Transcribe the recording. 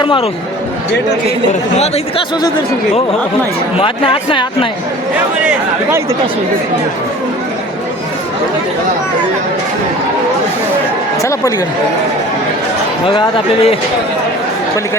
मारू. मग आता इथं कासवाचं दर्शन घ्यायचं. हो. आत नाही. आत नाही, आत नाही, आत नाही. काय इथं कासवाचं दर्शन घ्यायचं? चला पलीकडे. बघा, आता आपल्याला पलीकडे.